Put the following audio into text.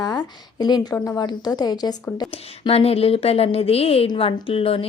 ఇలా ఇంట్లో ఉన్న వాటితో తయారు చేసుకుంటే మన ఎల్లుల్లిపాయలు అనేది వంటల్లోని.